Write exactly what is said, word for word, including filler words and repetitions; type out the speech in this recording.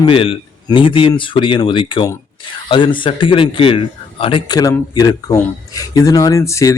மேல் நீதியின் சூரியன் உதிக்கும். அதன் செட்டைகளின் கீழ் அடைக்கலம் இருக்கும். இந்த நாளின் செய்தி.